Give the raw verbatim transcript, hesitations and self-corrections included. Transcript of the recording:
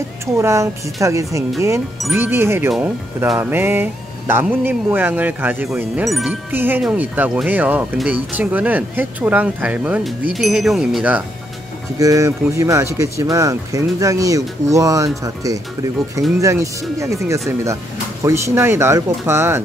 해초랑 비슷하게 생긴 위디 해룡, 그 다음에 나뭇잎 모양을 가지고 있는 리피 해룡이 있다고 해요. 근데 이 친구는 해초랑 닮은 위디 해룡입니다. 지금 보시면 아시겠지만 굉장히 우아한 자태, 그리고 굉장히 신기하게 생겼습니다. 거의 신화에 나올 법한.